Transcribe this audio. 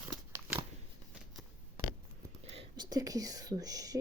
Ось такі суші.